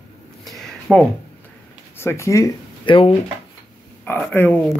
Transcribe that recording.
Bom, isso aqui é o